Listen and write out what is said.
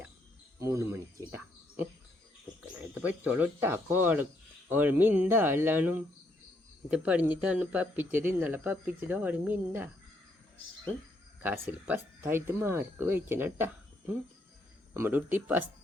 3 മണിക്ക് കേട്ടാ. നിൽക്കണായിട്ട് പറ്റോളൂ കേട്ടാ. കോള് ഓർമ്മയുണ്ടാ എല്ലാനും? ഇത് പറഞ്ഞിട്ടാണ് പപ്പിച്ചത്, ഇന്നലെ പപ്പിച്ചത് ഓർമ്മയുണ്ടാ? ക്ലാസ്സിൽ ഫസ്റ്റായിട്ട് മാർക്ക് വെച്ചനട്ടാ. നമ്മുടെ കുട്ടി.